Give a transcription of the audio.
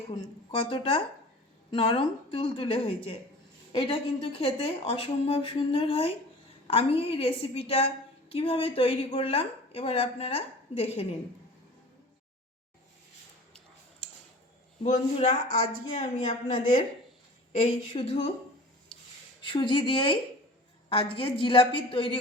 দেখুন কতটা নরম তুলতুলে হয়েছে। এটা কিন্তু খেতে অসম্ভব সুন্দর হয়। আমি এই রেসিপিটা কিভাবে তৈরি করলাম এবার আপনারা দেখে নিন। বন্ধুরা, আজকে আমি আপনাদের এই শুধু সুজি দিয়েই আজকে জিলাপি তৈরি।